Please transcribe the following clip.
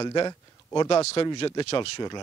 Halde orada asgari ücretle çalışıyorlar.